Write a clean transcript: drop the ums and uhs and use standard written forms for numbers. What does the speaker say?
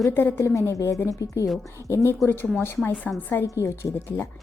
ഒരു തരത്തിലും എന്നെ വേദനിപ്പിക്കുകയോ എന്നെക്കുറിച്ച് മോശമായി സംസാരിക്കുകയോ ചെയ്തിട്ടില്ല.